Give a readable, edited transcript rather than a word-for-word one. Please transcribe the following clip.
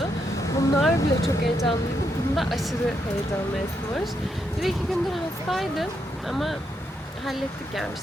Bunlar bile çok heyecanlıydı. Bunda aşırı heyecanlı Esmoş. Bir iki gündür hastaydı ama hallettik yani.